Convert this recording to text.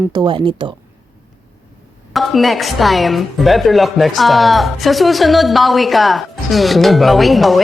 Tuwa nito. Next time. Better luck next time. Sa susunod, bawi ka. Susunod, bawi. Bawing bawi.